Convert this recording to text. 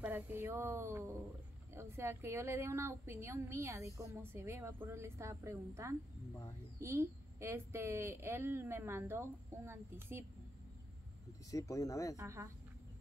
Para que yo, o sea, que yo le dé una opinión mía de cómo se ve, va, por eso le estaba preguntando. Vaya. Y él me mandó un anticipo. ¿Anticipo de una vez? Ajá.